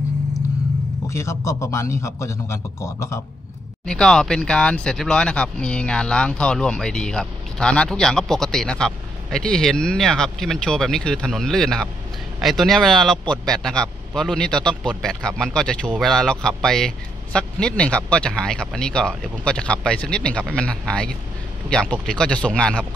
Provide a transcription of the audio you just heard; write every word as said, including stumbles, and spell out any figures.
โอเคครับก็ประมาณนี้ครับก็จะทำการประกอบแล้วครับ นี่ก็เป็นการเสร็จเรียบร้อยนะครับ มีงานล้างท่อร่วม ไอ ดี ครับ สถานะทุกอย่างก็ปกตินะครับ ไอ้ที่เห็นเนี่ยครับที่มันโชว์แบบนี้คือถนนลื่นนะครับ ไอ้ตัวเนี้ยเวลาเราปลดแบตนะครับ เพราะรุ่นนี้จะต้องปลดแบตครับ มันก็จะโชว์เวลาเราขับไปสักนิดหนึ่งครับ ก็จะหายครับ อันนี้ก็เดี๋ยวผมก็จะขับไปสักนิดหนึ่งครับให้มันหายทุกอย่างปกติก็จะส่งงานครับ